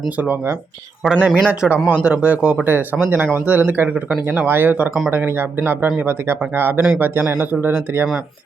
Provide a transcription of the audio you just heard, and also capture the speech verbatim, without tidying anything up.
அப்படின்னு சொல்லுவாங்க. உடனே மீனாட்சியோட அம்மா வந்து ரொம்ப கோவப்பட்டு, சம்மந்தி நாங்கள் வந்ததுலேருந்து கேட்டுக்கிட்டு இருக்கோம், நீங்கள் என்ன வாயே திறக்க மாட்டேங்கிறீங்க அப்படின்னு அபிராமியை பார்த்து கேட்பாங்க. அபிராமி பார்த்தியானா என்ன சொல்கிறதுன்னு தெரியாமல்.